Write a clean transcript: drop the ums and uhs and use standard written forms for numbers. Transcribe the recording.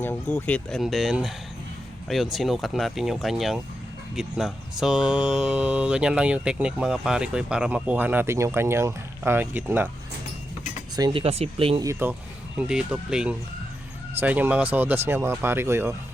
Guhit and then ayun, sinukat natin yung kanyang gitna. So ganyan lang yung technique, mga pare ko, para makuha natin yung kanyang gitna. So hindi kasi plain ito, hindi ito plain. So ayun yung mga sawdust niya, mga pare ko, oh.